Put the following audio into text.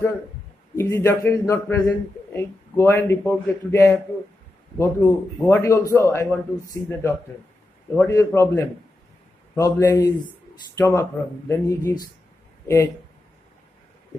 If the doctor is not present, go and report that today I have to go to Guwahati also, I want to see the doctor. What is the problem? Problem is stomach problem. Then he gives a